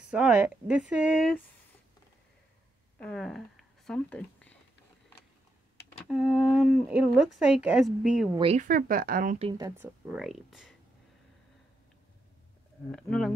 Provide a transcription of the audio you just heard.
Saw it. This is something. It looks like SB wafer, but I don't think that's right. No la.